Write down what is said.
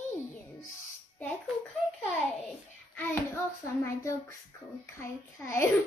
These. They're called Coco. And also my dog's called Coco.